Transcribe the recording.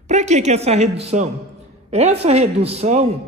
Para que que essa redução? Essa redução